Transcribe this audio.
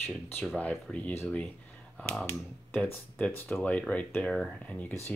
Should survive pretty easily. That's the light right there, and you can see.